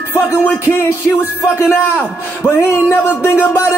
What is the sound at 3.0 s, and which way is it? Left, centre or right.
Music, left.